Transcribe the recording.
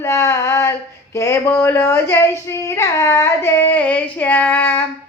લાલ, કે બોલો જય શ્રી રાધે શ્યામ.